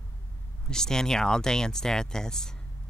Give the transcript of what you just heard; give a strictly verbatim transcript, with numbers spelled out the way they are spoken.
I stand here all day and stare at this.